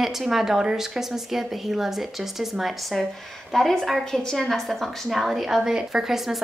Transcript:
It to be my daughter's Christmas gift, but he loves it just as much. So that is our kitchen. That's the functionality of it. For Christmas,